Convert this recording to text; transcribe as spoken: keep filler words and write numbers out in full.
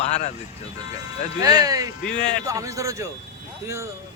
পাহারা দিচ্ছে ওদেরকে। এই, তুমি তো আমিষ ধরেছো তুমি।